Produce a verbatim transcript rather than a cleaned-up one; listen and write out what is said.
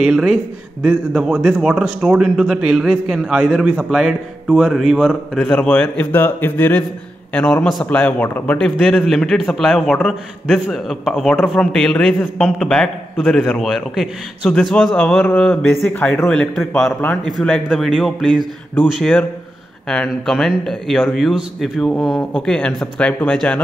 Tail race. This, the, this water stored into the tail race can either be supplied to a river reservoir if the if there is enormous supply of water, but if there is limited supply of water, this uh, water from tail race is pumped back to the reservoir. Okay, so this was our uh, basic hydroelectric power plant. If you liked the video, please do share and comment your views if you uh, okay, and subscribe to my channel.